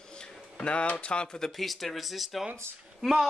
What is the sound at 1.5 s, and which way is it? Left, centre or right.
Speech, centre.